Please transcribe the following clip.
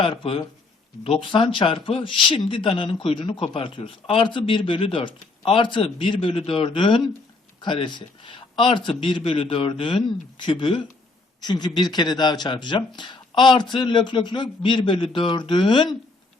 Çarpı 90 çarpı, şimdi dananın kuyruğunu kopartıyoruz. Artı 1 bölü 4 artı 1 bölü 4'ün karesi artı 1 bölü 4'ün kübü, çünkü bir kere daha çarpacağım. Artı lök lök lök 1 bölü 4'ün.